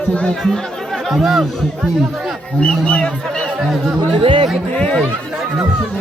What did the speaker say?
যাচ্ছি। আমি সত্যি আমি আমার জীবনের।